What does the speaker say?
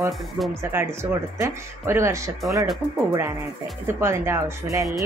Orchid ബ്ലൂംസൊക്കെ അടിച്ചു കൊടുത്ത് ഒരു വർഷത്തോളം എടുക്കും പൂവിടാനായിട്ട്. ഇതിപ്പോൾ അതിന്റെ ആവശ്യമില്ല.